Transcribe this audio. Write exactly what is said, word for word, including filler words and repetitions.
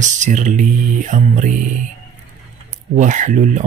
Yassir li amri wahlul.